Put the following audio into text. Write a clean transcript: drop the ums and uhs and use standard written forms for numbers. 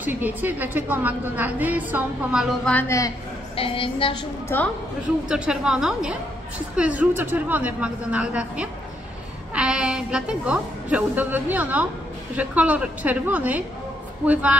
Czy wiecie, dlaczego McDonaldy są pomalowane na żółto, żółto-czerwono, nie? Wszystko jest żółto-czerwone w McDonaldach, nie? Dlatego, że udowodniono, że kolor czerwony wpływa